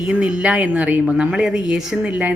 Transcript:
ചെയ്യുന്നില്ല എന്നറിയുമ്പോൾ, നമ്മളെ അത് ഏശുന്നില്ല.